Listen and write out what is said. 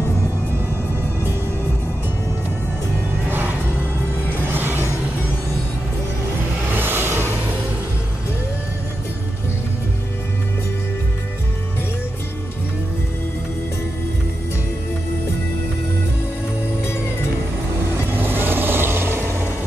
(no speech)